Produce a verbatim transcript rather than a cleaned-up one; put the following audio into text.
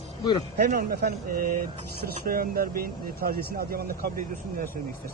Buyurun. Helin Hanım efendim, e, Sırrı Süreyya Önder Bey'in e, taziyesini Adıyaman'da kabul ediyorsunuz. Neler söylemek istersiniz?